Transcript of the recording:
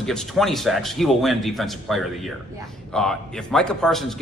Gets 20 sacks, he will win Defensive Player of the Year. Yeah. If Micah Parsons